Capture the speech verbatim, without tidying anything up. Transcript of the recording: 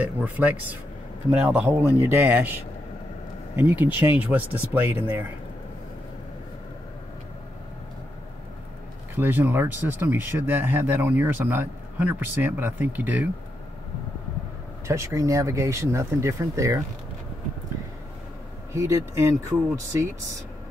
It reflects coming out of the hole in your dash, and you can change what's displayed in there. Collision alert system, you should that have that on yours. I'm not hundred percent, but I think you do. Touchscreen navigation, nothing different there. Heated and cooled seats.